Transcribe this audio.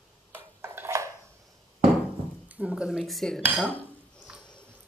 നമുക്കത് മിക്സ് ചെയ്തെടുക്കാം.